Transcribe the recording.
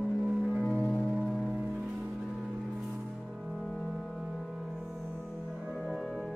(no speech)